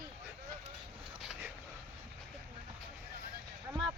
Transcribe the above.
આમાં.